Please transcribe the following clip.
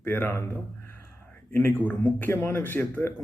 பேரானந்தம். இன்னைக்கு ஒரு முக்கியமான விஷயத்தை.